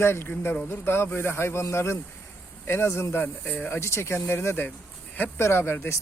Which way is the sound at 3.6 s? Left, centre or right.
Left.